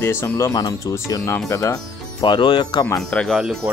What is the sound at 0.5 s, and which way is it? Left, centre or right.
Speech, left.